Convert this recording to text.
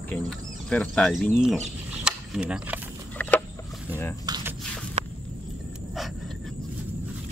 Keni. Pero tayo, no. Mira. Mira.